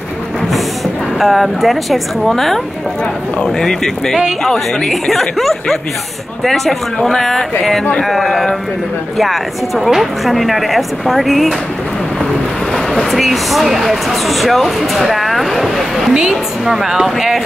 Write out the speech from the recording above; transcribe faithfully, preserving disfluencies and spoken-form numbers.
Um, Dennis heeft gewonnen. Oh nee, niet ik. Nee, Nee, oh sorry. Nee, niet. Ik heb niet. Dennis heeft gewonnen en um, ja, het zit erop. We gaan nu naar de afterparty. Patrice die heeft het zo goed gedaan. Niet normaal, echt.